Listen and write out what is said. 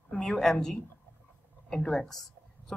Mu mg into x. So